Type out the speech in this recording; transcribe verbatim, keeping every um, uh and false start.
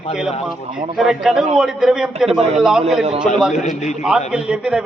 கேளம்மா. திரைக்கடல் ஓடி திரவியம் தேடுபவர்கள் ஆண்கள் என்று சொல்வார்கள். ஆண்கள் எவ்வித.